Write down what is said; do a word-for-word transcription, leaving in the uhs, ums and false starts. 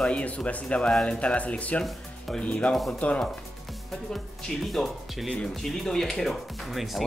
Ahí en su casita para alentar a la selección. Y vamos con todo nomás. Chilito. Chilito. Chilito viajero. Una.